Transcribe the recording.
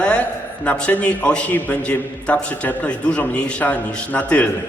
Na przedniej osi będzie ta przyczepność dużo mniejsza niż na tylnej.